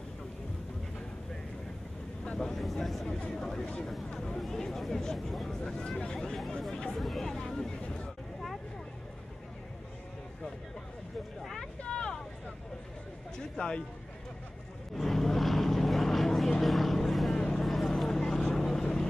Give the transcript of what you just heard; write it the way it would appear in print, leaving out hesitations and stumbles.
Czytaj.